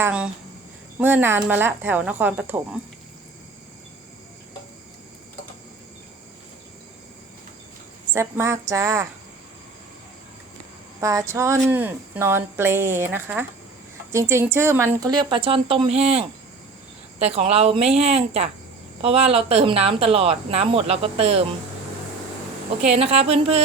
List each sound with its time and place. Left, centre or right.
0.0 s a woman's voice: centre
8.1 s a woman's voice: centre
11.0 s a woman's voice: centre
22.9 s speech: right